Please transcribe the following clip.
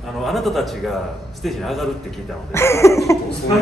あなたたちがステージに上がるって聞いたので。